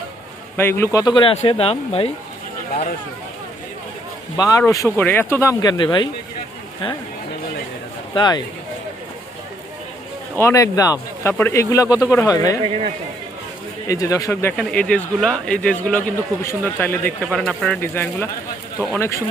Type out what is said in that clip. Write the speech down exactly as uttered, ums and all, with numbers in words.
ভাই, এগুলো কত করে আসে দাম ভাই? বারোশো। বারোশো করে। এত দাম কেন রে ভাই? হ্যাঁ, তাই অনেক দাম। তারপর এগুলা কত করে হয় ভাইয়া? এই যে দর্শক দেখেন এই ড্রেসগুলো, এই ড্রেসগুলো কিন্তু খুবই সুন্দর, চাইলে দেখতে পারেন আপনারা ডিজাইনগুলো তো অনেক সুন্দর।